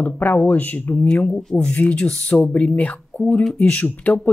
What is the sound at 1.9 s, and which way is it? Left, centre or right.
Speech, centre.